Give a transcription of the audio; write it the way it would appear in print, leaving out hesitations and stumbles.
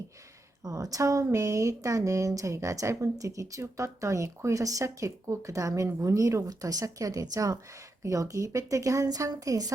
처음에 일단은 저희가 짧은뜨기 쭉 떴던 이 코에서 시작했고, 그 다음엔 무늬로부터 시작해야 되죠. 여기 빼뜨기 한 상태에서.